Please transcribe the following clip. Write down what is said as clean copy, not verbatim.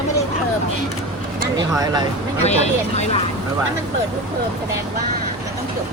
ไม่ได้เทอมไงนั่น นี่หอยอะไร ไม่งั้นก็เรียน หอยหวาน หอยหวาน ถ้ามันเปิดทุกเทอมแสดงว่ามันต้องจบ